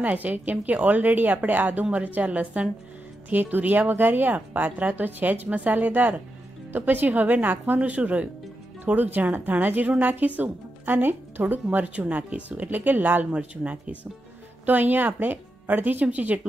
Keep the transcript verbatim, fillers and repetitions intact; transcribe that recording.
છે, કેમ કે ઓલરેડી આપણે આદુ, મરચાં, લસણથી તુરિયા વઘાર્યા, પાતરા તો છે જ મસાલેદાર. તો પછી હવે નાખવાનું શું રહ્યું? થોડુંક ધાણા જીરું નાખીશું અને થોડુંક મરચું નાખીશું, એટલે કે લાલ મરચું નાખીશું. તો અહીંયા આપણે અડધી ચમચી જેટલું.